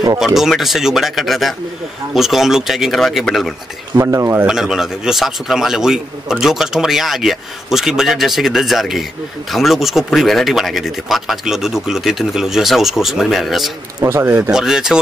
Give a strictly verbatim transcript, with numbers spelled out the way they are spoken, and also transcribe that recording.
और दो मीटर से जो बड़ा कट रहता है उसको हम लोग चेकिंग करवा के बंडल बनवाते हैं, बंडल बंडल बनाते हैं। जो साफ सुथरा माल है वही। और जो कस्टमर यहाँ आ गया उसकी बजट जैसे कि दस हजार की है तो हम लोग उसको पूरी वैरायटी बना के देते हैं, पाँच पाँच किलो, दो दो किलो, तीन तीन किलो, जैसा उसको समझ में आए वैसा वैसा दे देते हैं। और जैसे वो।